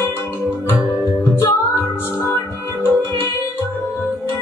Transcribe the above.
জল।